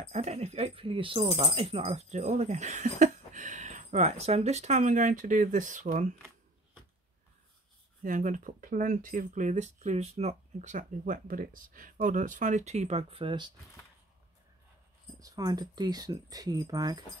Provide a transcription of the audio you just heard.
I don't know if hopefully you saw that. If not, I'll have to do it all again. Right, so this time I'm going to do this one. Yeah, I'm going to put plenty of glue. This glue's not exactly wet, but it's... Hold on, let's find a tea bag first. Let's find a decent tea bag.